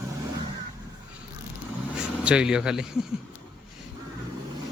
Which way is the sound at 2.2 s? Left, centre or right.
Centre.